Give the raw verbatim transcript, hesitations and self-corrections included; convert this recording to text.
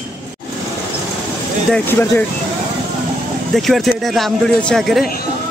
ଦେଖିପାରୁଥିବେ ଦେଖିପାରୁଥିବେ ଏଇଟା ରାମଦୋଳି ଅଛି ଆଗରେ।